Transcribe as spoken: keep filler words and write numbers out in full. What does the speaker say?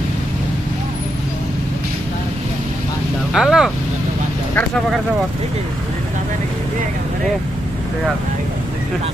Halo. Karo sapa karo sapa? Iki, sampean iki. Eh, sehat.